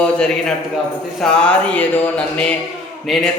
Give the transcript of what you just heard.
జరిగినట్టుగా ప్రతిసారి ఏదో నేనే.